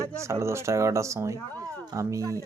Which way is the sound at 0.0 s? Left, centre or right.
Right.